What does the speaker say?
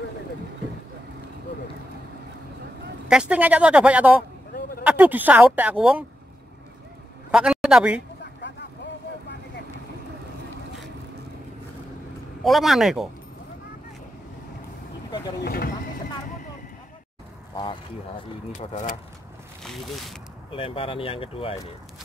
Casting aja tuh coba ya toh. Aduh, disaut tek aku wong. Gak kena tapi. Oleh mana kok? Pagi hari ini saudara. Ini lemparan yang kedua ini.